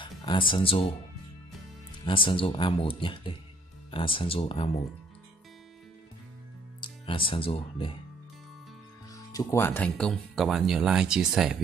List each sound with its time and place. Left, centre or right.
0.0 s speech: centre
2.0 s speech: centre
6.8 s speech: centre
9.1 s speech: centre